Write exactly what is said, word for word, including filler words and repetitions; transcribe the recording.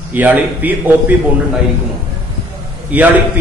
ഇയാളിൽ P O P bond ഉണ്ടായിരിക്കുമോ? ഇയാളിൽ.